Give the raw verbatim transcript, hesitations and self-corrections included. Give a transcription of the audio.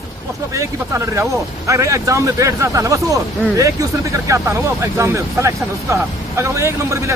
पोस्टों पे एक ही बच्चा लड़ रहा है वो, अगर एग्जाम में बैठ जाता ना बस वो एक क्वेश्चन भी करके आता ना वो एग्जाम में सिलेक्शन उसका, अगर वो एक नंबर भी।